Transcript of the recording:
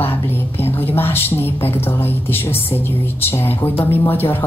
Lépjen, hogy más népek dalait is összegyűjtse, hogy a mi magyar